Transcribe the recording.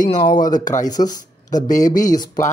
Over the crisis, the baby is